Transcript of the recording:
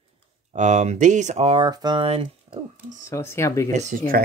These are fun. Oh, so let's see how big it is.